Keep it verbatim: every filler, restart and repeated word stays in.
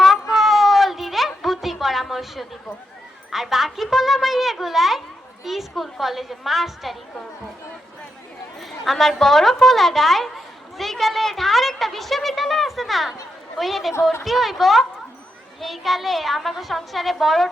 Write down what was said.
সকল দিরে বুদ্ধি পরামর্শ দিব, আর বাকি পোলা মাইয়া গুলায় স্কুল কলেজে মাস্টারি করব। আমার বড় পোলাটায় যেই কালে ঢার একটা বিশ্ববিদ্যালয় আছে না, ওইখানে ভর্তি হইব, সেই কালে আমাকে সংসারে বড়।